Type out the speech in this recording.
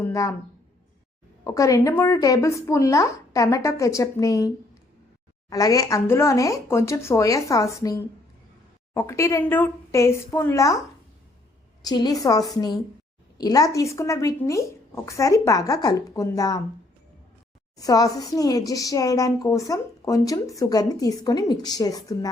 ఒక 2-3 టేబుల్ స్పూన్ల టమాటో కెచప్ని, అలాగే అందులోనే కొంచెం సోయా సాస్ని, 1-2 టీ స్పూన్ల చిల్లీ సాస్ని, ఇలా తీసుకున్న వీటిని ఒకసారి బాగా కలుపుకుందాం. సాసెస్ని అడ్జస్ట్ చేయడానికి కోసం కొంచెం షుగర్ని తీసుకొని మిక్స్ చేస్తున్నా.